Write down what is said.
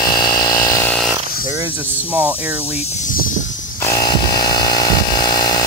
There is a small air leak.